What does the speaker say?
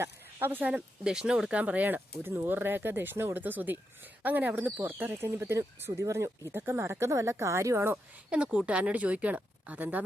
അവസാനം ദക്ഷിണ കൊടുക്കാൻ പറയാണ്. ഒരു 100 രൂപയൊക്കെ ദക്ഷിണ കൊടുത്ത് സുധി. അങ്ങനെ അവിടുന്ന് പുറത്തിറങ്ങി കഴിഞ്ഞപ്പോഴത്തേനും സുധി പറഞ്ഞു, ഇതൊക്കെ നടക്കുന്ന വല്ല കാര്യമാണോ എന്ന് കൂട്ടുകാരനോട് ചോദിക്കുകയാണ്. അതെന്താ?